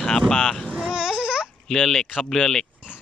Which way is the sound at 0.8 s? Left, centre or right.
Centre.